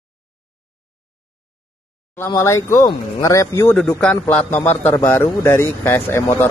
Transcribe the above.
Assalamualaikum, nge-review dudukan plat nomor terbaru dari KSM Motor.